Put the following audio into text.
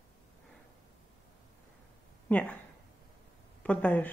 Nie. Poddajesz.